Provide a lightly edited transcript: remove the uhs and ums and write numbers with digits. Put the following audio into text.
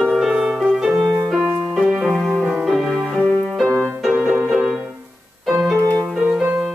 (no speech)